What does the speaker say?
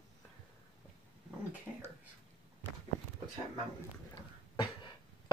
No one cares. What's that mountain for?